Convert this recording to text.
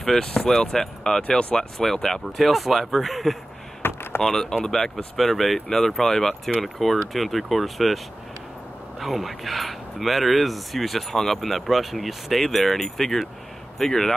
Fish, tail slapper on the back of a spinnerbait. Another probably about 2 1/4, 2 3/4 fish. Oh my God. The matter is he was just hung up in that brush and he just stayed there and he figured it out.